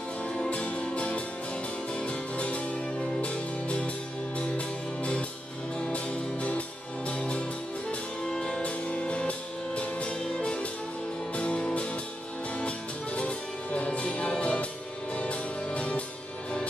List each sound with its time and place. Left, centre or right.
0.5 s music: left